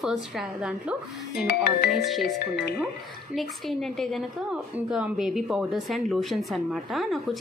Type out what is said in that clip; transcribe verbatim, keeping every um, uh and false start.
First దాంట్లో నేను organise చేసుకున్నాను. నెక్స్ట్ ఏంటంటే కనుక ఇంకా baby powders and lotions అనమాట. నాకు.